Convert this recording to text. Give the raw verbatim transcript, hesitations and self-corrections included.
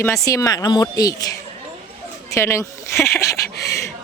มาซีมหมากละมุดอีก เทื่อหนึง.